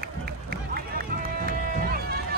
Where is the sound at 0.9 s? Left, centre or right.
Right.